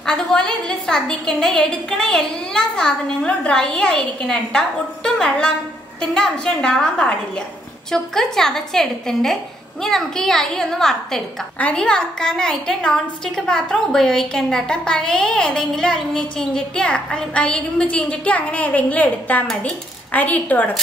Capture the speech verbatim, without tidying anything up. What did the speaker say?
അതുപോലെ ഇതിൽ ശ്രദ്ധിക്കേണ്ട, എടുക്കണ എല്ലാ സാധനങ്ങളും ഡ്രൈ ആയിരിക്കണം കേട്ടോ. ഒട്ടും വെള്ളത്തിന്റെ അംശം ഉണ്ടാവാൻ പാടില്ല. ചുക്ക് ചതച്ചെടുത്തിട്ടുണ്ട്. ഇനി നമുക്ക് ഈ അരി ഒന്ന് വറുത്തെടുക്കാം. അരി വറുക്കാനായിട്ട് നോൺ സ്റ്റിക്ക് പാത്രം ഉപയോഗിക്കണ്ട കേട്ടോ. പഴയ ഏതെങ്കിലും അലുമിനിയം ചീഞ്ചട്ടി, ഇരുമ്പ് ചീഞ്ചട്ടി അങ്ങനെ ഏതെങ്കിലും എടുത്താൽ മതി. അരി ഇട്ട് കൊടുക്കാം.